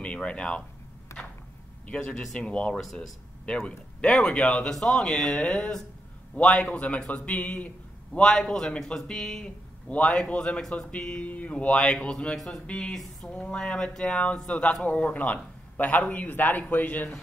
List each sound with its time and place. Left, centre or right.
0.0 s speech: centre
1.1 s a sound: left
1.9 s speech: centre
2.8 s speech: centre
3.4 s speech: centre
8.2 s speech: centre; by 17.1 s left